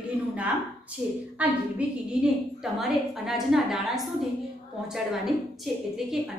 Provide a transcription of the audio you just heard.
કીડીનું નામ છે. આ ગીરબી કીડીને તમારે અનાજના દાણા સુધી પહોંચાડવાની છે, એટલે કે.